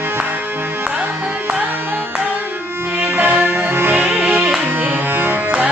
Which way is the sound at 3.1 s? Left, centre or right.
Right.